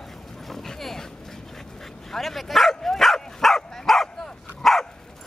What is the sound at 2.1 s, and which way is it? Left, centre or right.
Dog, centre.